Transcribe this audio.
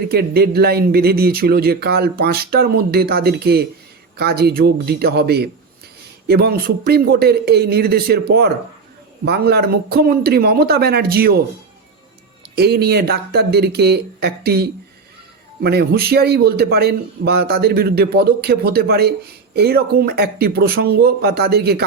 Deadline বেঁধে দিয়েছিল যে কাল 5টার মধ্যে তাদেরকে কাজে যোগ দিতে হবে। এবং সুপ্রিম কোর্টের এই নির্দেশের পর বাংলার মুখ্যমন্ত্রী মমতা ব্যানার্জিও এই নিয়ে ডাক্তারদেরকে একটি মানে হুঁশিয়ারি বলতে পারেন বা তাদের বিরুদ্ধে পদক্ষেপ হতে পারে এই রকম একটি প্রসঙ্গ বা তাদেরকে।